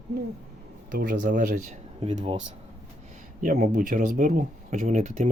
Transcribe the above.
Ну, то вже залежить від вас. Я, мабуть, розберу, хоч вони тут і